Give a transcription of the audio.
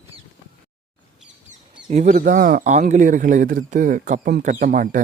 இவர் தான் ஆங்கிலேயர்களை எதிர்த்து கப்பம் கட்ட மாட்டேன்.